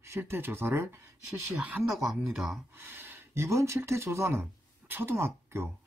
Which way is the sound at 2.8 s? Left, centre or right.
Right.